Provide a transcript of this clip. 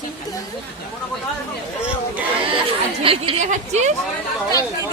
আর ঝুলি কি দিয়ে খাচ্ছিস?